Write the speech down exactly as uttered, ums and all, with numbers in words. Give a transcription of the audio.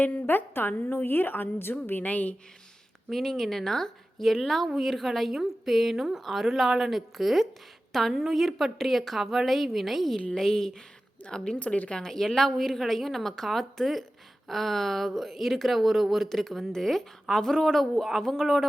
என்ப தன்னுயிர் அஞ்சும் வினை. மீனிங் என்னென்னா, எல்லா உயிர்களையும் பேணும் அருளாளனுக்கு தன்னுயிர் பற்றிய கவலை வினை இல்லை அப்படின்னு சொல்லியிருக்காங்க. எல்லா உயிர்களையும் நம்ம காத்து இருக்கிற ஒரு ஒருத்தருக்கு வந்து அவரோட அவங்களோட.